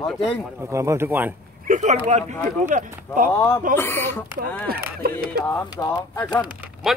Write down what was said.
เอาจริง ละครเพิ่มทุกวัน วัน พร้อม 4 3 2 action. มัน